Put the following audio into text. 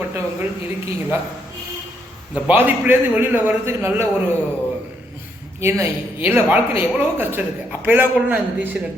பட்டவங்கள் இருக்கீங்களா? இந்த பாதிப்புலேருந்து வெளியில் வர்றதுக்கு நல்ல ஒரு என்ன இல்லை, வாழ்க்கையில் எவ்வளவோ கஷ்டம் இருக்குது. அப்போல்லாம் கூட நான் இந்த டிசிஷன்.